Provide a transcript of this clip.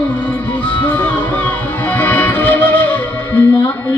সদা। না।